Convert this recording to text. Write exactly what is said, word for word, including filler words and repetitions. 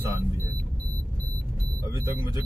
इंसान भी है। अभी तक मुझे।